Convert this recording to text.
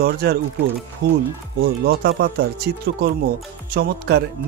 দরজার উপর ফুল ও লতাপাতার চিত্রকর্ম চমৎকার।